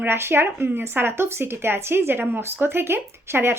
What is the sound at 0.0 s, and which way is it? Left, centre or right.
A woman's voice, right.